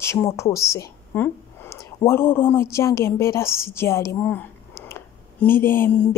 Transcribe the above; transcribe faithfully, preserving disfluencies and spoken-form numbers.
Kimutuuse, hmm? Waliwo lw'onojja ng'embeera si gy'alimu mirembe.